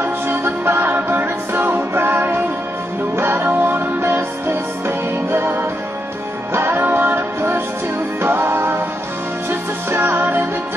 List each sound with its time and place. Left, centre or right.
0.0 s music: right